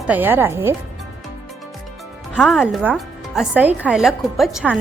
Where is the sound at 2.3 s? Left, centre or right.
Centre.